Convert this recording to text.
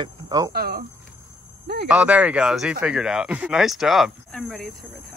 Oh. Oh. There he goes. Oh, there he goes. He figured out. Nice job. I'm ready to retire.